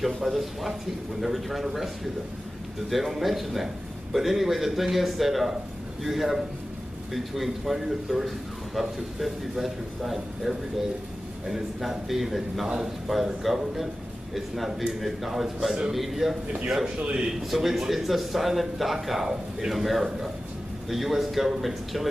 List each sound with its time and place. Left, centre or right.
0.0 s a man's voice: centre
2.9 s a man's voice: centre
12.6 s speech: right
13.1 s a man's voice: centre
17.4 s a man's voice: centre